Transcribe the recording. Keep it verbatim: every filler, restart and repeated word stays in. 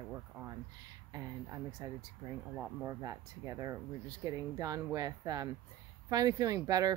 Work on, and I'm excited to bring a lot more of that together. We're just getting done with um, finally feeling better.